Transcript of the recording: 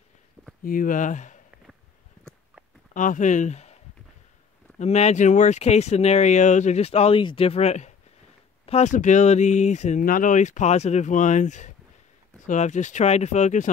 You often imagine worst case scenarios or just all these different possibilities and not always positive ones. So I've just tried to focus